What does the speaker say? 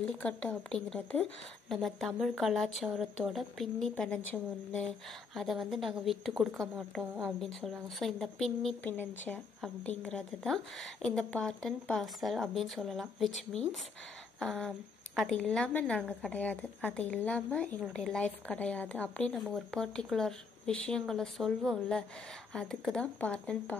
ஜல்லிக்கட்டு அப்படிங்கிறது நம்ம தமிழ் கலாச்சாரத்தோட பின்னி பிணைஞ்ச ஒன்று, அதை வந்து நாங்கள் விட்டு கொடுக்க மாட்டோம் அப்படின்னு சொல்லுவாங்க. ஸோ இந்த பின்னி பிணைஞ்ச அப்படிங்கிறது தான் இந்த part and parcel அப்படின்னு சொல்லலாம். Which means அது இல்லாமல் நாங்கள் கிடையாது, அது இல்லாமல் எங்களுடைய லைஃப் கிடையாது அப்படின்னு நம்ம ஒரு பர்டிகுலர் விஷயங்களை சொல்வோம்ல, அதுக்கு தான் பார்ட் அண்ட்.